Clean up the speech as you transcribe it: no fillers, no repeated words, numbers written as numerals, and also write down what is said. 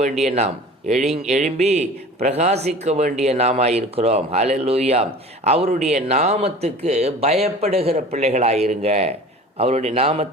வேண்டிய நாம், எழும்பி பிரகாசிக்க வேண்டிய நாமாயிருக்கிறோம். ஹல்லேலூயா. அவருடைய நாமத்துக்கு பயப்படுகிற பிள்ளைகளாயிருங்க. அவருடைய நாம.